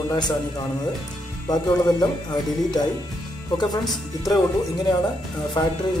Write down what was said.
കോൺടാക്ട്സാണ് ഈ കാണുന്നത്. ബാക്കിയുള്ളതെല്ലാം ഡിലീറ്റ് ആയി. ഓക്കെ ഫ്രണ്ട്സ്, ഇത്രയേ ഉള്ളൂ. ഇങ്ങനെയാണ് ഫാക്ടറി.